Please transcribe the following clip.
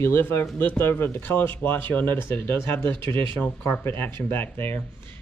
If you lift over the color splotch, you'll notice that it does have the traditional carpet action back there.